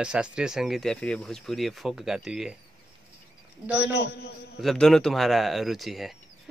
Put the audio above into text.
शास्त्रीय संगीत या फिर ये भोजपुरी, ये फोक गाते हुए? दोनों। मतलब दोनों तुम्हारा रुचि है।